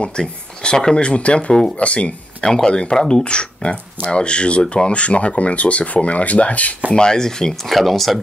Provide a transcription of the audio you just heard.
Ontem. Só que ao mesmo tempo, assim, é um quadrinho para adultos, né? Maiores de 18 anos, não recomendo se você for menor de idade. Mas, enfim, cada um sabe.